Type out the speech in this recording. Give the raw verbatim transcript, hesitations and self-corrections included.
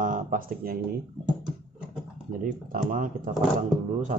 plastiknya ini. Jadi pertama kita pasang dulu.